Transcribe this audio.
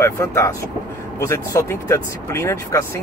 É fantástico. Você só tem que ter a disciplina de ficar sem